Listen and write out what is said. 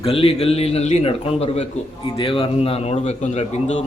ಗಲ್ಲಿ ಗಲ್ಲಿನಲ್ಲಿ ನಡ್ಕೊಂಡು ಬರಬೇಕು ಈ ದೇವರನ್ನ ನೋಡಬೇಕು ಅಂದರೆ. ಬಿಂದು.